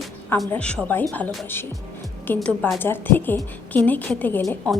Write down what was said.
আমরা সবাই ভালোবাসি, কিন্তু বাজার থেকে কিনে খেতে গেলে অনেক।